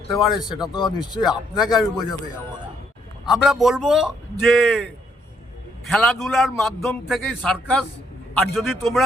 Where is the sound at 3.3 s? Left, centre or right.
Centre.